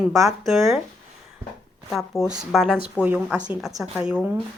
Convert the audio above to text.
Butter. Tapos, balance po yung asin at saka yung